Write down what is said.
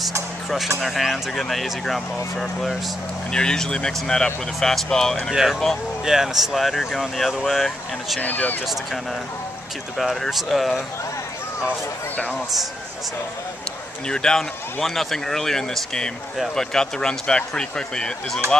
Crushing their hands or getting an easy ground ball for our players. And you're usually mixing that up with a fastball and a curveball? Yeah, and a slider going the other way and a changeup just to kind of keep the batters off balance. So. And you were down 1-0 earlier in this game, but got the runs back pretty quickly. Is it a lot